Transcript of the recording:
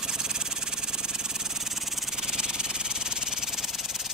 (no speech)